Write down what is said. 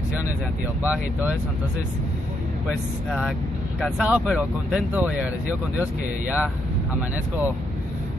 De antidopaje y todo eso. Entonces, pues cansado pero contento y agradecido con Dios que ya amanezco.